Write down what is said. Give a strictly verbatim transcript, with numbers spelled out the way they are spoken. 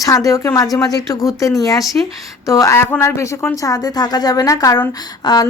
ছাদে ওকে মাঝে মাঝে একটু ঘুরতে নিয়ে আসি। তো এখন আর বেশিক্ষণ ছাদে থাকা যাবে না, কারণ।